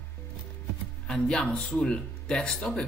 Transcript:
Andiamo sul desktop e